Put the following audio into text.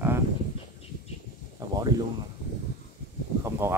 Đó. Bỏ đi luôn rồi, không còn.